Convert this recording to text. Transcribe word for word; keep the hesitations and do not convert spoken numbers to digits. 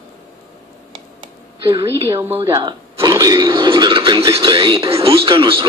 The radio model. Y de repente estoy ahí. Busca nuestro.